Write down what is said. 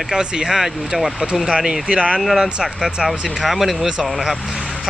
8945 อยู่จังหวัดปทุมธานีที่ร้านรันศักดิ์ตัดสาวสินค้ามือหนึ่งมือสองนะครับ